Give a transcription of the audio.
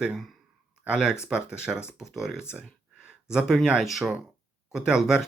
Аля експерти, ще раз повторюю це, запевняють, що котел верхнього.